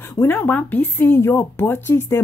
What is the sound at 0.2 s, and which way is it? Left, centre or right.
Speech, left.